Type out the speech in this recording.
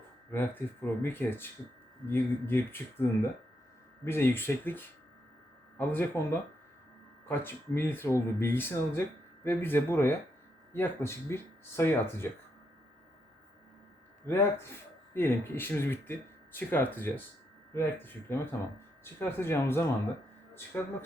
Reaktif probe bir kere çıkıp girip çıktığında bize yükseklik alacak, ondan kaç mililitre olduğu bilgisini alacak ve bize buraya yaklaşık bir sayı atacak. Reaktif diyelim ki işimiz bitti. Çıkartacağız. Reaktif yükleme tamam. Çıkartacağımız zaman da çıkartmak